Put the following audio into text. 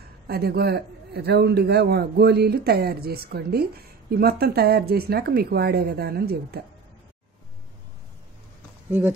అది రౌండ్గా గోళీలు తయారు చేసుకోండి. ఈ మొత్తం తయారు చేసినాక మీకు వాడే విధానం చెబుతా. ఇగో.